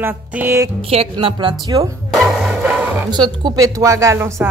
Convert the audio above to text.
Plante kèk nan plant yo. M sot koupe 3 galon sa.